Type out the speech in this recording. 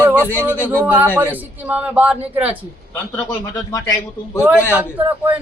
કોઈ વસ્તુ નથી. જો આ પરિસ્થિતિમાં અમે બહાર નીકળ્યા છીએ. તંત્ર કોઈ મદદ માટે આવ્યું હતું? કોઈ તંત્ર કોઈ.